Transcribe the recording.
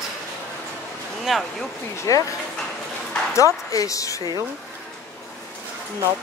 Nou, joepie zeg. Dat is veel. Nat.